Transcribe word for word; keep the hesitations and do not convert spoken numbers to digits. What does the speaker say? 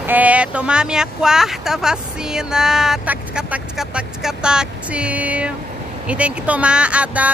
É, tomar minha quarta vacina. Tática, tática, tática, tática. E tem que tomar a da